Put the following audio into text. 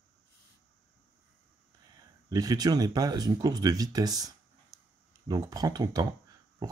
L'écriture n'est pas une course de vitesse. Donc prends ton temps pour